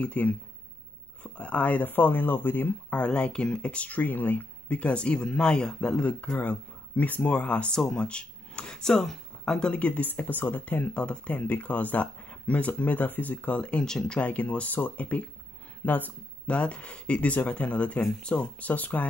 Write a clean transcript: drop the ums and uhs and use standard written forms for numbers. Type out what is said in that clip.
Him. I either fall in love with him or like him extremely, because even Maya, that little girl, miss Moroha so much. So I'm gonna give this episode a 10 out of 10 because that metaphysical ancient dragon was so epic that it deserves a 10 out of 10. So subscribe.